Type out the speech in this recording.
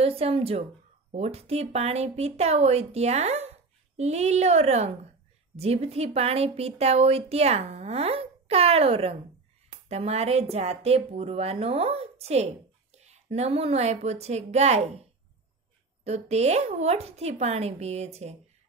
સમજો, હોઠથી પાણી પીતા હોય ત્યાં લીલો રંગ, જીભથી પાણી પીતા હોય ત્યાં કાળો રંગ. તમારે જાતે પૂરવાનો છે. નમૂનો આપ્યો છે ગાય, તો તે હોઠથી પાણી પીવે છે.